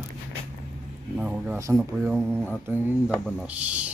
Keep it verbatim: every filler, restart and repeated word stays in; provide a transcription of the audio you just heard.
Nahugasan na po yung ating labanos.